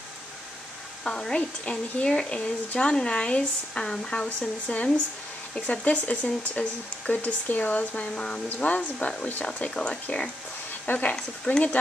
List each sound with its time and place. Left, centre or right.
1.0 s speech: centre
8.1 s speech: centre
10.9 s speech: left